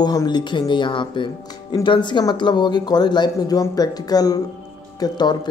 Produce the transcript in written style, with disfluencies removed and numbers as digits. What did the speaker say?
हम लिखेंगे यहाँ पे। इंटर्नशिप का मतलब होगा कि कॉलेज लाइफ में जो हम प्रैक्टिकल के तौर पे।